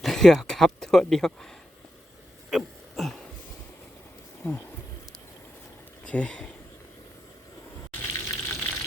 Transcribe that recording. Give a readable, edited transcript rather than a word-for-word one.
เหลือครับตัวเดียว โอเค.